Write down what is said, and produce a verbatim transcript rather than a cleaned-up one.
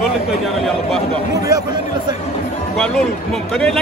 Loolu lañ koy ñaanal Yàlla bu baax a baax. Modou yaa koy andi la cinq. Waaw, loolu moom da ngay.